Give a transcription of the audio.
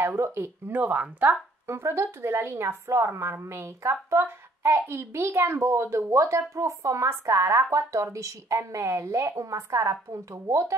Euro. Un prodotto della linea Flormar Makeup è il Big and Bold Waterproof Mascara 14 ml, un mascara appunto.